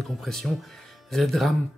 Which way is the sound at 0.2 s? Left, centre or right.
Centre.